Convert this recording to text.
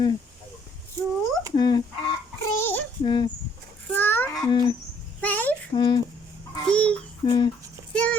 2, 3, 4, 5, 6, 7.